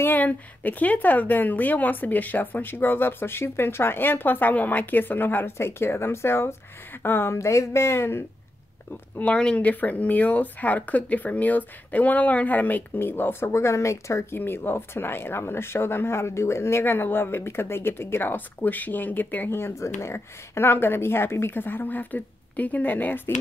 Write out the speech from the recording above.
Then the kids have been, Leah wants to be a chef when she grows up, so she's been trying, and plus I want my kids to know how to take care of themselves. They've been learning different meals, how to cook different meals. They want to learn how to make meatloaf, so we're going to make turkey meatloaf tonight, and I'm going to show them how to do it, and they're going to love it because they get to get all squishy and get their hands in there, and I'm going to be happy because I don't have to dig in that nasty.